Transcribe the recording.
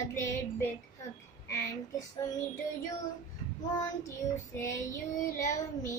A great big hug and kiss from me to you. Won't you say you love me?